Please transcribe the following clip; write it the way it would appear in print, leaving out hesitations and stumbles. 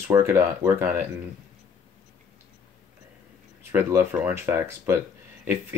Work on it and spread the love for Orangefx. But if